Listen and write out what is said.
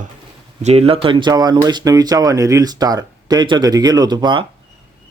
जे लखन चव्हाण, वैष्णवी चव्हाण आहे reel star, त्याच्या घरी गेलो होतो पहा.